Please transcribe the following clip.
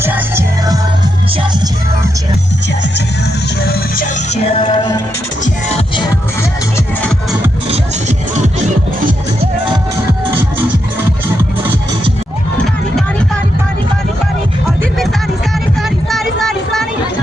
Just chill, just chill, chill, just chill, chill, just chill. Chill, chill, just chill, just chill, chill, just chill, just chill. Party, party, party, party, party, party. और दिन भी sunny, sunny, sunny, sunny, sunny, sunny.